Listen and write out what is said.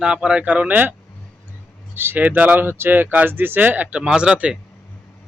না পারার কারণে সে দালাল হচ্ছে কাজ দিছে একটা মাঝরাতে।